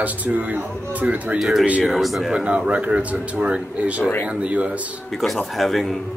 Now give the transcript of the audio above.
Last 2 to 3 years, 2, 3 years, we've been putting out records and touring Asia and the U.S. Because of having